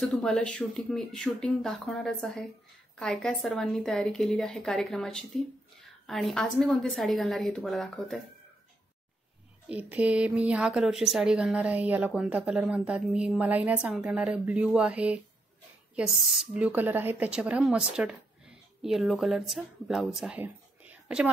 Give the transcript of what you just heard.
तर तुम्हाला मी शूटिंग दाखवणारच आहे, काय काय सर्वांनी तयारी केलेली आहे कार्यक्रमाची ती. आणि आज मी कोणती साडी घालणार हे तुम्हाला दाखवते. इथे मी ह्या कलरची साडी घालणार आहे. याला कोणता कलर म्हणतात मलाही नाही सांगता येणार आहे. ब्ल्यू आहे, yes blue colour आहे. त्याच्यावर हा मस्टर्ड येल्लो कलरचा ब्लाऊज आहे. म्हणजे मला.